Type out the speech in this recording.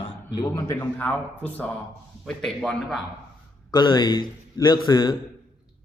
หรือว่ามันเป็นรองเท้าฟุตซอลไว้เตะบอลหรือเปล่า ก็เลยเลือกซื้อ